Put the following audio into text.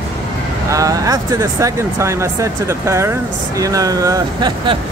After the second time, I said to the parents, you know,